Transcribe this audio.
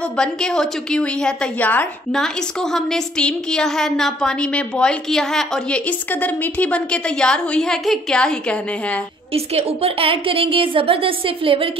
वो बन के हो चुकी हुई है तैयार। ना इसको हमने स्टीम किया है, ना पानी में बॉईल किया है और ये इस कदर मीठी बन के तैयार हुई है कि क्या ही कहने हैं। इसके ऊपर ऐड करेंगे जबरदस्त से फ्लेवर।